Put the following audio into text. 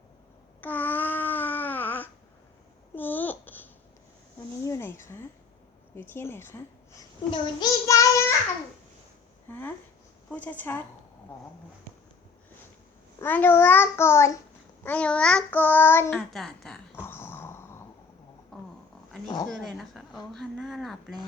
กา นี้ วันนี้อยู่ไหนคะ อยู่ที่ไหนคะ ดูที่ใจมัน ฮะ พูดชัด มาดูว่าก่อนมาดูว่าก่อน ๆอ่ะจ้ะจ้ะอ๋อ อันนี้คืออะไรนะคะ อ๋อฮันน่าหลับแล้ว